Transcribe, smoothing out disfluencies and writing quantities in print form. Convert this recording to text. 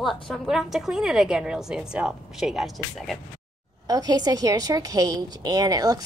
Up, so I'm gonna have to clean it again real soon, so I'll show you guys just a second. Okay, so here's her cage, and it looks